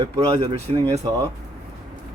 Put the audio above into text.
웹브라우저를 실행해서.